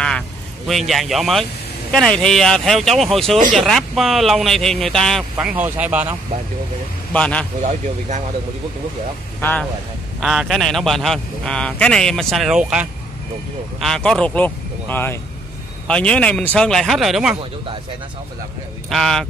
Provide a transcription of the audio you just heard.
À, nguyên vàng vỏ mới. Cái này thì theo cháu hồi xưa giờ ráp lâu nay thì người ta phản hồi xài bền không? Bền chứ. Bền hả? Người giỏi chưa Việt Nam được mà Trung Quốc vậy đó. Cái này nó bền hơn. À, cái này mình xài ruột hả? Ruột chứ ruột. À, có ruột luôn. Rồi. Rồi như thế này mình sơn lại hết rồi đúng không? Đúng rồi, chú tài xe nó 65. À.